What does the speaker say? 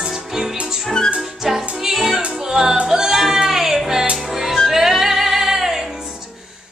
Beauty, truth, death, youth, love, life, anguish, angst.